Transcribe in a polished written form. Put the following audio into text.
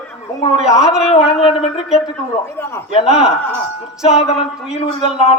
உங்களுடைய ஆதரவை வழங்க வேண்டும் என்று கேட்டுக்கொள்கிறோம். ஏன்னா துச்சாதனன் துயிலுறுதல் நாடகம்.